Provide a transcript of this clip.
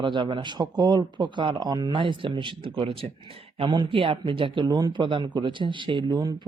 যাবে না। সকল প্রকার অন্যায় ইসলাম নিষিদ্ধ করেছে। এমনকি আপনি যাকে লোন প্রদান করেছেন সেই লোন